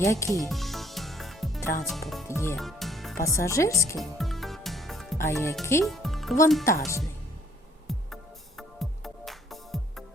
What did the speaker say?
Який транспорт є пасажирським, а який вантажний?